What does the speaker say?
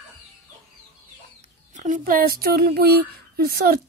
Play സ്റ്റോറിൽ പോയി search.